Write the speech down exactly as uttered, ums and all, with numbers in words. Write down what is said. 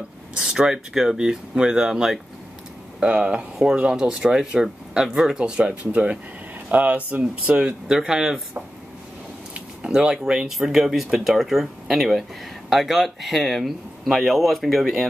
Striped goby with um, like uh, horizontal stripes, or uh, vertical stripes, I'm sorry. Uh, some, so they're kind of, they're like Rainsford gobies, but darker. Anyway, I got him, my yellow watchman goby, and